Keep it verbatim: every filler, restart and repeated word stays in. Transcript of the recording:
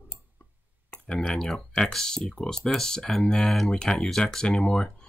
And then, you know, x equals this, and then we can't use x anymore.